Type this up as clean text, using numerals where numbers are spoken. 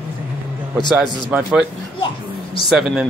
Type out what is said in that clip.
What size is my foot? Yes. 7.